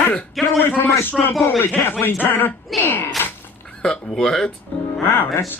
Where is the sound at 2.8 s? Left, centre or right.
Left.